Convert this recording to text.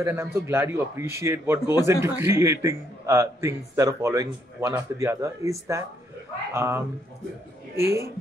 And I'm so glad you appreciate what goes into creating things that are following one after the other, is that A,